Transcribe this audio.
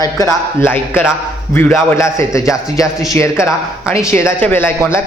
करा, लाईक करा, व्हिडिओ आवडला असेल तर जास्तीत जास्त शेअर करा आणि शेजारच्या बेल आयकॉनला.